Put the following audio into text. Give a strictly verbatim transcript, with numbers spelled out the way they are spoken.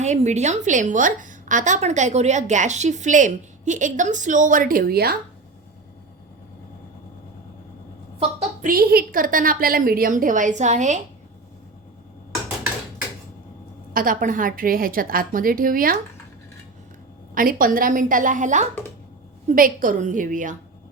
आहे मीडियम फ्लेमवर. आता आपण काय करूया, गॅसची फ्लेम ही एकदम स्लोवर ठेवूया. फक्त प्री हीट करताना आपल्याला मीडियम ठेवायचं आहे. आता आपण हा ट्रे ह्याच्यात आतमध्ये ठेवूया आणि पंधरा मिनिटाला ह्याला बेक करून घेऊया.